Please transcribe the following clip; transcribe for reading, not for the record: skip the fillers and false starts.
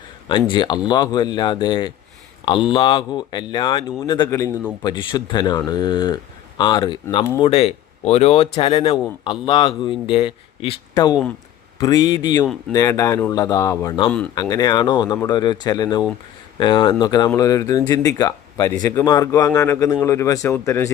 5, അള്ളാഹു അല്ലാതെ അള്ളാഹു എല്ലാ ന്യൂനതകളിൽ നിന്നും പരിശുദ്ധനാണ്. 6, നമ്മുടെ ഓരോ ചലനവും അള്ളാഹുവിന്റെ ഇഷ്ടവും പ്രീതിയും നേടാനുള്ളതാവണം. അങ്ങനെയാണോ നമ്മുടെ ഓരോ ചലനവും എന്നൊക്കെ നമ്മൾ ഓരോരുത്തരും ചിന്തിക്കുക. പരീക്ഷയ്ക്ക് മാർക്ക് വാങ്ങാനൊക്കെ നിങ്ങളൊരു പക്ഷേ ഉത്തരം.